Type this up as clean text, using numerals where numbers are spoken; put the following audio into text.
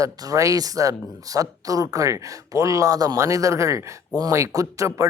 ட்ரைசன் சத்துருக்கள், பொல்லாத மனிதர்கள் உம்மை குற்றப்படு.